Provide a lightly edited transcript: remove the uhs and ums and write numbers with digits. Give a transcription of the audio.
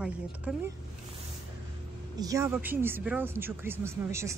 Пайетками. Я вообще не собиралась ничего крисмасного сейчас.